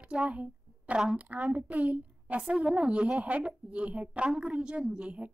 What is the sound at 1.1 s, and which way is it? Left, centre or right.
A woman's voice, right.